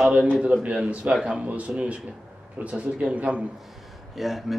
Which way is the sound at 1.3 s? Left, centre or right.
Right.